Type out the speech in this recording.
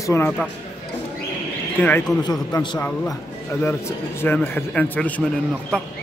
سوناطا كاين غيكونوا غدا ان شاء الله. هذا جامع حد الآن 89 نقطة.